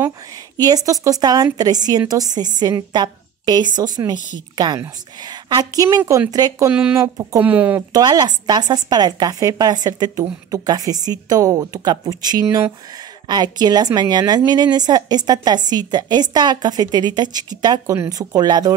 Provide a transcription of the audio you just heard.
Y estos costaban 360 pesos mexicanos. Aquí me encontré con uno como todas las tazas para el café, para hacerte tu cafecito, tu capuchino aquí en las mañanas. Miren esta tacita, esta cafeterita chiquita con su colador.